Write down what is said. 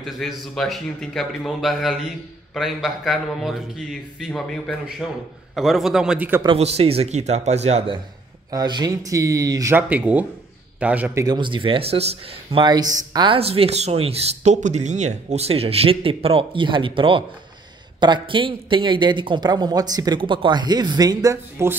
Muitas vezes o baixinho tem que abrir mão da Rally para embarcar numa moto que firma bem o pé no chão, né? Agora eu vou dar uma dica para vocês aqui, tá, rapaziada? A gente já pegou, tá? Já pegamos diversas, mas as versões topo de linha, ou seja, GT Pro e Rally Pro, para quem tem a ideia de comprar uma moto e se preocupa com a revenda.